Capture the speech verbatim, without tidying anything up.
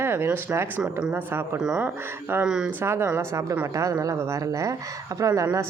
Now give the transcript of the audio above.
வெறும் ஸ்நாக்ஸ் மட்டும்தான் சாப்பிட்ணும். சாதம்லாம் சாப்பிட மாட்டா, அதனால் அவள் வரலை. அப்புறம் அந்த அண்ணா.